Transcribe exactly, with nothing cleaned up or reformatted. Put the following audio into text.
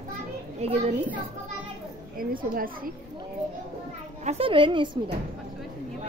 এইকেইজনী, এজনী শুভাশ্ৰী আছে, এজনী স্মিতা।